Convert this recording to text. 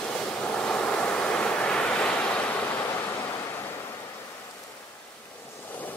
(no speech)